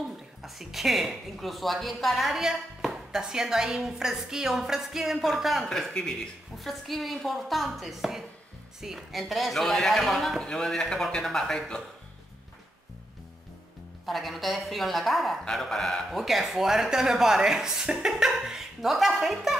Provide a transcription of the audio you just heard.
Así que incluso aquí en Canarias está haciendo ahí un fresquillo importante. Fresquibiris. Un fresquillo importante, sí. Sí, entre eso y la calima. Luego dirás que por qué no me afeito. Para que no te dé frío en la cara. Claro, para... Uy, qué fuerte me parece. ¿No te afeitas?